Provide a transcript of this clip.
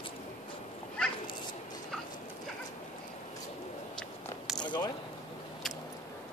Wanna go in?